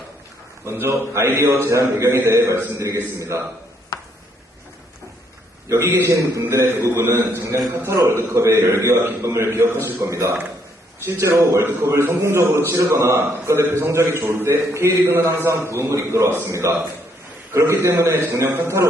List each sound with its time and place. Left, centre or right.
0.7 s a man's voice: right
1.7 s a man's voice: right
5.7 s a man's voice: right
10.0 s a man's voice: right